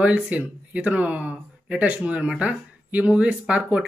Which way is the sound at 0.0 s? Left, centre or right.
Right.